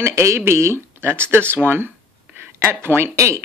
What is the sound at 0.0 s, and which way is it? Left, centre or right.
Speech, right.